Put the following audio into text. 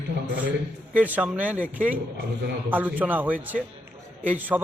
কে সামনে রেখেই আলোচনা হয়েছে। এই সভা।